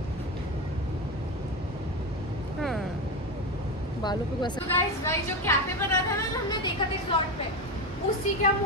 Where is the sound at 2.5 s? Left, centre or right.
Centre.